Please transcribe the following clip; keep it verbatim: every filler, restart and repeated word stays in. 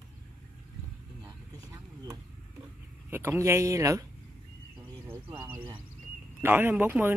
Cái nhỏ thì tới sáu mươi rồi. Rồi cộng dây lử. Cộng dây lử có ba mươi rồi. Đổi lên bốn mươi.